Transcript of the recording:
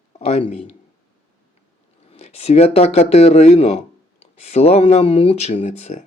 Амінь. Свята Катерино, славна мученице,